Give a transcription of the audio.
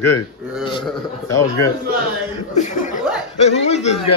Good. That was good. Hey, who is this guy?